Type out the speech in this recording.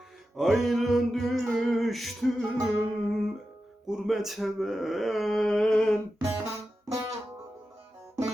Ayrı düştüm gurbete ben.